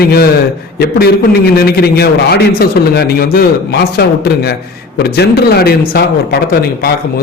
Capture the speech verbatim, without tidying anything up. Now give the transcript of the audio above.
நீங்க எப்படி இருக்கும்னு நீங்க நினைக்கிறீங்க? ஒரு ஆடியன்ஸா சொல்லுங்க. நீங்க வந்து மாஸ்டரா விட்டுருங்க. ஒரு ஜென்ரல் ஆடியன்ஸா ஒரு படத்தை நீங்க பார்க்கும்போது.